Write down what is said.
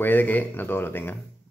Puede que no todos lo tengan.